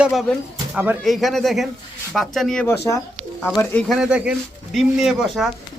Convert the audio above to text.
পাবেন। আবার এইখানে দেখেন বাচ্চা নিয়ে বসা, আবার এইখানে দেখেন ডিম নিয়ে বসা।